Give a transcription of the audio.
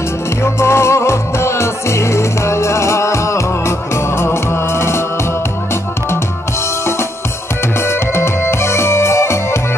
Любовта си да я отрова.